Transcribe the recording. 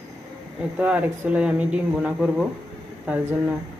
এই তো আরেক চুলায় আমি ডিম বোনা করব, তার জন্য।